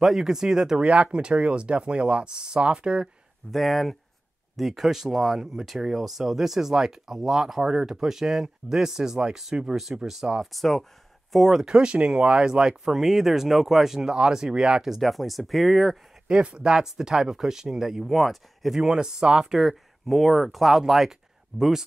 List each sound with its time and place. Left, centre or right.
0.0 s speech: centre
0.8 s speech: right
3.5 s speech: centre
10.4 s speech: centre
11.3 s speech: centre
11.7 s speech: right
12.8 s speech: centre
15.0 s speech: centre
16.3 s speech: right; by 18.8 s centre
18.8 s speech: centre
19.7 s speech: centre